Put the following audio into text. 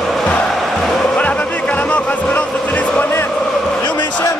مرحبا بك على موقع Espérance. اليوم هشام.